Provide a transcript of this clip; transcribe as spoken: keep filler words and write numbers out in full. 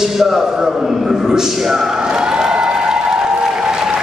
From Russia.